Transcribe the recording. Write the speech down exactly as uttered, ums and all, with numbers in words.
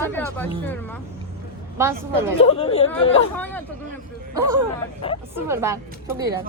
Biraz başlıyorum ha. Ben sıfır veriyorum. Tadım yapıyorum. Hala tadım yapıyorsun. Sıfır ben. Çok iğrenç.